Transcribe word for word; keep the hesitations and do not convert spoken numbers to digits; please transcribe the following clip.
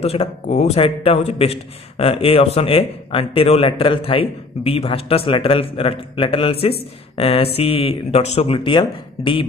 ତ ସେଇଟା କେଉଁ ସାଇଡ଼୍ଟା ହେଉଛି best? A option A antero lateral thigh, B vastus lateral lateralis, C dorsogluteal, D.